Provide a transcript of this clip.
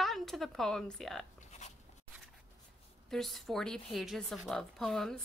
Gotten to the poems yet. There's 40 pages of love poems.